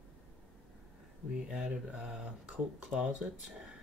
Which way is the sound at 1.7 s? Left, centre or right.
Right.